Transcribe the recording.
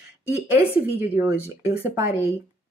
E esse vídeo de hoje eu separei.